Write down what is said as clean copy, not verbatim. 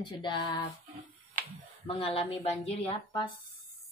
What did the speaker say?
Sudah mengalami banjir ya pas.